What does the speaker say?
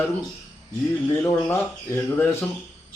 ഈ ഇന്ത്യയിലുള്ള ഏകദേശം